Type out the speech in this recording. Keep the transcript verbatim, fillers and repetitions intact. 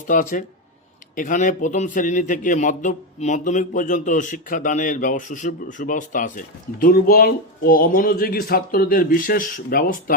আছে। এখানে প্রথম শ্রেণী থেকে মধ্য মাধ্যমিক পর্যন্ত শিক্ষাদানের ব্যবস্থা সুব্যবস্থা আছে। দুর্বল ও অমনোযোগী ছাত্রদের বিশেষ ব্যবস্থা।